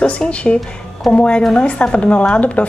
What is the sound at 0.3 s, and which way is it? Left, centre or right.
A woman's voice, left.